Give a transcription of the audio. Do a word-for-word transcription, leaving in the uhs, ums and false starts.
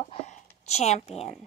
Champion.